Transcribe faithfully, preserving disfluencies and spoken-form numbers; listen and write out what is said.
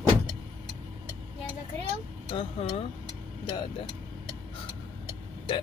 Я закрыл? Ага, да, да.